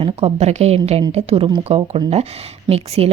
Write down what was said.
కొబ్బరికాయ ఏంటంటే తురుముకోకుండా మిక్సీలో.